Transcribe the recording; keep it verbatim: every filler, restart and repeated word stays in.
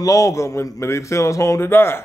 Longer when, when they send us home to die.